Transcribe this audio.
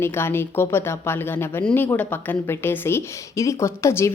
కానీ కోపతాపాలు కానీ అవన్నీ కూడా పక్కన పెట్టేసి ఇది కొత్త జీవితం.